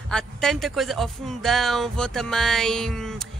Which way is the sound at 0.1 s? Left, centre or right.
Centre.